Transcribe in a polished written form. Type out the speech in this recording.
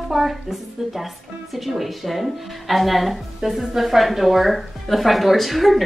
Far, this is the desk situation, and then this is the front door to our